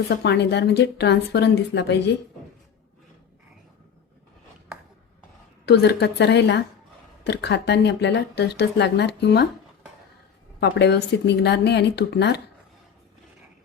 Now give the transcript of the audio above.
असा पाणीदार म्हणजे ट्रान्सपरंट दिसला पाहिजे. तो जर कच्चा राहिला तर खाताना आपल्याला टसटस लागणार किंवा पापड्या व्यवस्थित निघणार नाही आणि तुटणार.